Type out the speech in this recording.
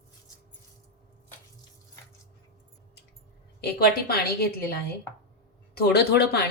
एक वाटी पाणी घेतलेलं आहे. थोडं थोडं पाणी.